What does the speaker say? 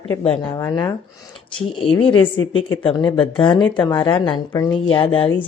આપણે બનાવવાના છીએ એવી રેસીપી કે તમને બધાને તમારા નાનપણની યાદ આવી.